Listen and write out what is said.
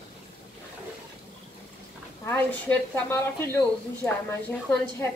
Ai, o cheiro tá maravilhoso já. Imagina quando tiver.